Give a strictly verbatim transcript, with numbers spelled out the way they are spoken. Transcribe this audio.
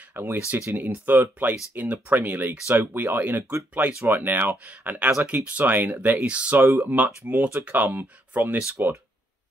And we're sitting in third place in the Premier League. So we are in a good place right now. And as I keep saying, there is so much more to come from this squad.